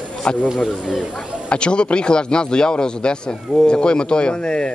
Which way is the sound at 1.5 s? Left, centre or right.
Left.